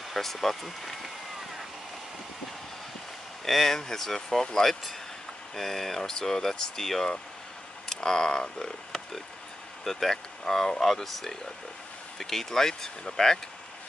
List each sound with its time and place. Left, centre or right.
0.1 s speech: centre
3.4 s speech: centre
9.8 s speech: centre